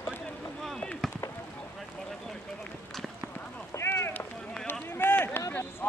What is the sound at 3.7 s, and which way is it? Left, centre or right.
Run, left.